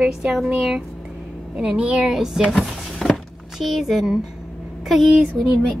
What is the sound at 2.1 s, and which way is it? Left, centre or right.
Speech, centre.